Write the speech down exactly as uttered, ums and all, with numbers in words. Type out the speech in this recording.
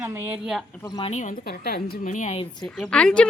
நம்ம ஏரியா இப்போ மணி வந்து கரெக்டாக அஞ்சு மணி ஆயிடுச்சு. அஞ்சு.